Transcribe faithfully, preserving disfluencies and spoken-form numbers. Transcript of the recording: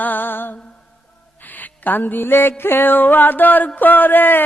কান্দিলে কেউ আদর করে।